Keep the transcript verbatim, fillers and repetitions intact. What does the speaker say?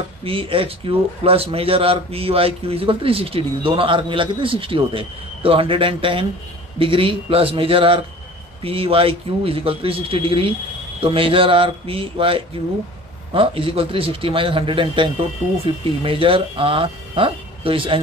P X Q plus measure arc P Y Q is equal three sixty degree. दोनों arc मिला के three sixty होते हैं, तो hundred and ten degree plus measure arc P Y Q is equal three sixty degree, तो measure arc P Y Q is equal three sixty minus hundred and ten, तो to fifty measure are. हाँ, तो इस।